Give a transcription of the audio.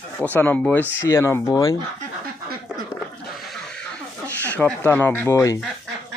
95, 96, 97।